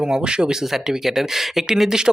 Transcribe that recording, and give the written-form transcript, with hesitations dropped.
এবং অবশ্যই ওবিসি সার্টিফিকেটের একটি নির্দিষ্ট।